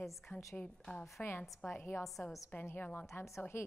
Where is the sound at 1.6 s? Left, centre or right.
Left.